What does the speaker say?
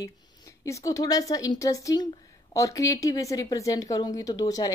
इसको थोड़ा सा इंटरेस्टिंग और क्रिएटिव वे से रिप्रेजेंट करूंगी तो दो चार।